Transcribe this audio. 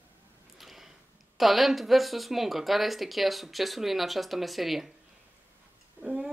Talent versus muncă. Care este cheia succesului în această meserie?